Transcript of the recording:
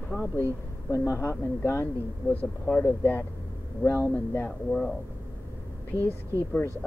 Probably when Mahatma Gandhi was a part of that realm and that world. Peacekeepers.